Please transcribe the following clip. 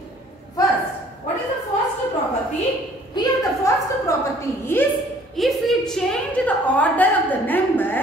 First, what is the first property? Here the first property is, if we change the order of the number,